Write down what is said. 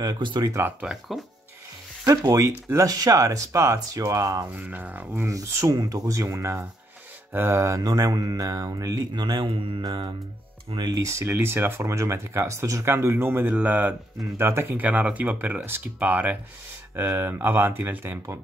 Questo ritratto, ecco. Per poi lasciare spazio a un sunto, così non è un'ellissi, l'ellissi è la forma geometrica. Sto cercando il nome della tecnica narrativa per skippare avanti nel tempo.